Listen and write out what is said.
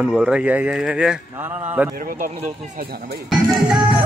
बोल रहा है ये ना ना ना, मेरे को तो अपने दोस्तों के साथ जाना भाई।